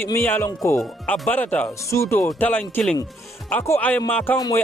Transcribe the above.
Miŋ ye a loŋ ko a barata suutoo talaŋ 1. A ko a ye maakaŋo moyi.